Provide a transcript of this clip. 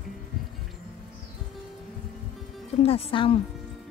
Chúng ta xong.